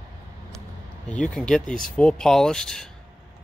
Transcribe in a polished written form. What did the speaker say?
You can get these full polished.